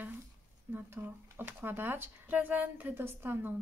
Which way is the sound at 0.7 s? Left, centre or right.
Right.